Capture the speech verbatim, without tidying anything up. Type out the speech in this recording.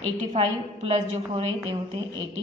Eighty five plus जे four आहे ते होते एटी.